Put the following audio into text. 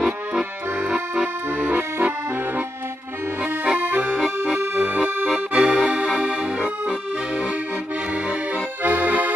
(no speech)